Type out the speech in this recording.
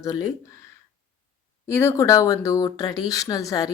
ಇದು ಕೂಡ ಒಂದು ಟ್ರೆಡಿಷ್ನಲ್ ಸ್ಯಾರಿ.